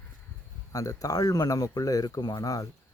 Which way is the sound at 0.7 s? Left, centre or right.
Left.